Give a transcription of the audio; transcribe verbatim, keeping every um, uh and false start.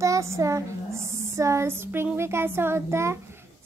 है, spring week ऐसा होता है।